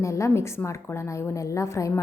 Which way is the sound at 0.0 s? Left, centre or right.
Left.